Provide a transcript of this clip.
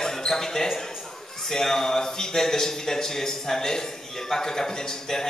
C'est notre capitaine. C'est un fidèle de chez fidèle chez FC Saint-Blaise. Il n'est pas que capitaine sur le terrain.